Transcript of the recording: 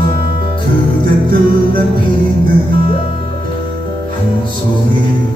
그대 뜰에 피는 한 송이.